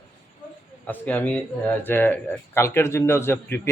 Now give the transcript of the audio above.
আজকে আমি যে কালকের জন্য যে প্রিপেয়ার।